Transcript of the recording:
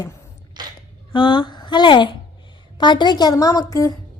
ആ അല്ലേ, പാട്ട് വെക്കാതെ മാമക്ക്.